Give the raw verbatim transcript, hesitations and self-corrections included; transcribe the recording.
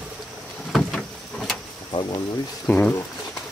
Apagou a luz. Uhum.